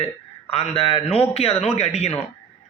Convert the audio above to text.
அதை நோக்கி அடிக்கணும்.